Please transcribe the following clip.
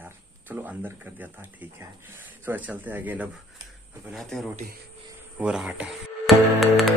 यार, चलो अंदर कर दिया था, ठीक है। सो चलते हैं अगेन, अब बनाते हैं रोटी। वो रहा आटा।